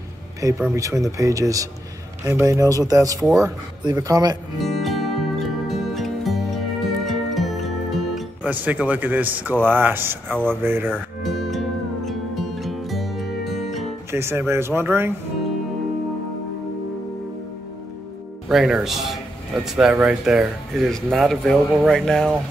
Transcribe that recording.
Paper in between the pages. Anybody knows what that's for? Leave a comment. Let's take a look at this glass elevator. In case anybody was wondering, Reynaers, that's that right there. It is not available right now.